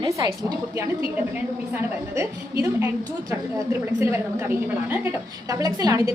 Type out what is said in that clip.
Side slit കുർത്തിയാണ്. 399 rupees ആണ് വരുന്നത്. ഇതും M to XXXL വരെ നമുക്ക് അവൈലബിൾ ആണ് കേട്ടോ. XXL ആണ്. ഇതിന്റെ.